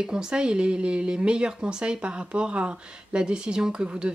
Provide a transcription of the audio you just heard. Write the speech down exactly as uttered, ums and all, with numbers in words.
Les conseils et les, les, les meilleurs conseils par rapport à la décision que vous devez